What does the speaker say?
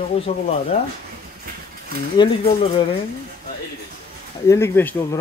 Qo'ysa bo'ladi, ha? 50 dollar bering. Ha, 55. 55 dollar.